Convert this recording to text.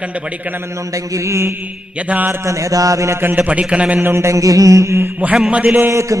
കണ്ട് പഠിക്കണമെന്നുണ്ടെങ്കിൽ, യഥാർത്ഥ നേതാവിനെ കണ്ട് പഠിക്കണമെന്നുണ്ടെങ്കിൽ മുഹമ്മദിലേക്ക്.